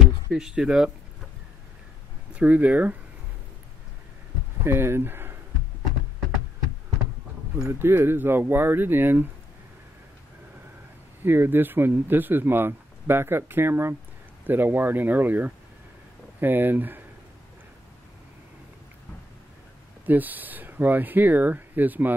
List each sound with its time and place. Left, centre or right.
0.3 s speech: centre
2.3 s speech: centre
4.6 s speech: right
7.6 s speech: right
11.2 s speech: right
20.1 s speech: right